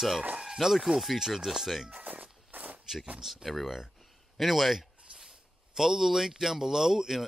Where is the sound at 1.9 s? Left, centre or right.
Right.